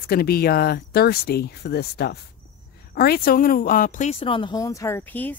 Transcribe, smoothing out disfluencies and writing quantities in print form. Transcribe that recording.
It's going to be thirsty for this stuff. All right, so I'm going to place it on the whole entire piece.